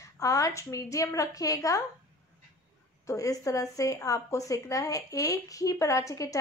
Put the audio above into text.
आंच मीडियम रखिएगा। तो इस तरह से आपको सेकना है। एक ही पराठे के।